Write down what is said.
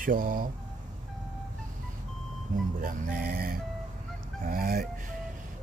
しょ。モンブランね。はい。